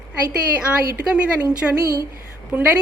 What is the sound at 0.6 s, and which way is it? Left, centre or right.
Speech, centre.